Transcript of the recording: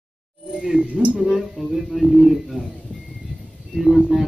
Жукова Олена Юрівна.